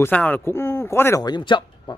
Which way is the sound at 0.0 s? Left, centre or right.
Centre.